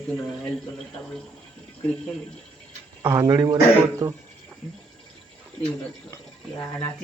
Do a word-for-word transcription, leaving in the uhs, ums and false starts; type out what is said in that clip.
Help નતા. હા, નળીમાં રાખ્યો હોત તો. એવું નથી.